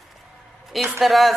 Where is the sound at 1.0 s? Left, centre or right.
Centre.